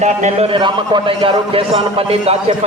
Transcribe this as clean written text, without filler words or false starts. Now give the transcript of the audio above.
నెల్లూరి రామకోటయ్య గారు, కేసానుపల్లి, దాచేపల్లి.